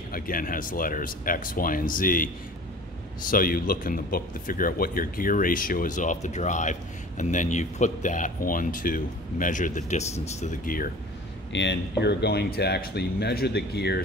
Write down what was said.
Again, has letters X, Y, and Z. So you look in the book to figure out what your gear ratio is off the drive, and then you put that on to measure the distance to the gear. And you're going to actually measure the gears.